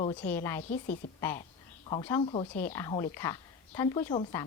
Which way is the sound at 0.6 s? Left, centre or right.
Left.